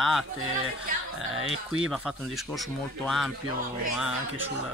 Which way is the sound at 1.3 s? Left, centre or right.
Right.